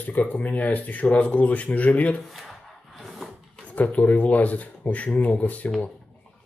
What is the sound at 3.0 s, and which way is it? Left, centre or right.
Drawer open or close, centre.